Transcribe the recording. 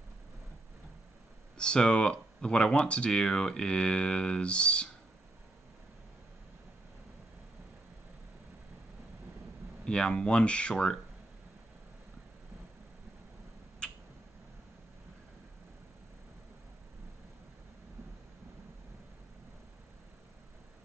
So what I want to do is, yeah, I'm one short.